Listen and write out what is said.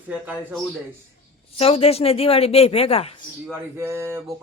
છે કાલે ચૌદશ. ચૌદશ ને દિવાળી બે ભેગા. દિવાળી છે.